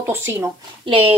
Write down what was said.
Tocino. Le